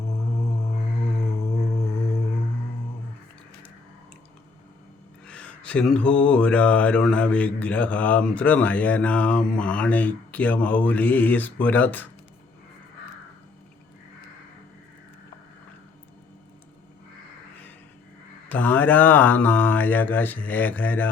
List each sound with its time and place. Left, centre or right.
1.3 s a sound: left
5.2 s mantra: centre
18.4 s mantra: centre